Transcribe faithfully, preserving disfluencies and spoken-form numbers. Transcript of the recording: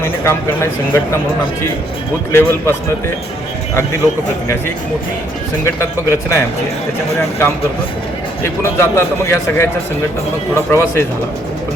महिने काम करणारी संघटना म्हणून आमची बूथ लेवलपासनं ते अगदी लोकप्रतिनिधी अशी एक मोठी संघटनात्मक रचना आहे आमची. त्याच्यामध्ये आम्ही काम करतो. एकूणच जाता आता मग या सगळ्याच्या संघटनात्मक थोडा प्रवासही झाला. पण.